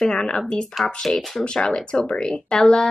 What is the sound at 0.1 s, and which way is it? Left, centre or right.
Speech, left.